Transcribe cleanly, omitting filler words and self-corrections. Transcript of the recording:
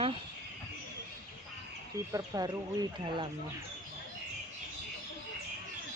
Diperbarui dalamnya.